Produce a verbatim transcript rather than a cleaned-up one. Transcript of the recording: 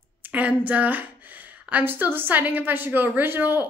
And uh, I'm still deciding if I should go original.